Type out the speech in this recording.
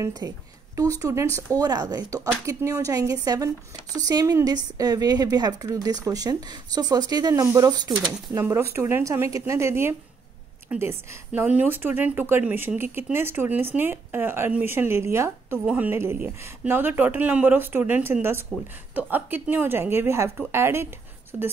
थे, 2 स्टूडेंट्स और आ गए, तो अब कितने हो जाएंगे? 7। So same in this way we have to do this question. So firstly the number of students हमें कितने दे दिए? This. Now new student took admission, कि कितने स्टूडेंट्स ने एडमिशन ले लिया, तो वो हमने ले लिया। Now the total number of students in the school, तो अब कितने हो जाएंगे? We have to add it. So this.